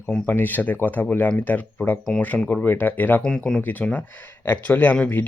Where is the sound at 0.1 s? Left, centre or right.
Left.